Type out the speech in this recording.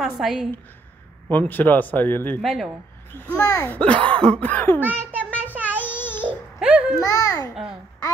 Açaí? Vamos tirar o açaí ali? Melhor. Mãe. Mãe, tem açaí. Mãe. Ah.